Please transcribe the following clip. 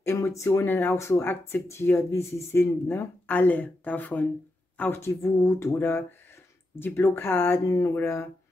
Emotionen auch so akzeptiert, wie sie sind, ne? Alle davon. Auch die Wut oder die Blockaden oder.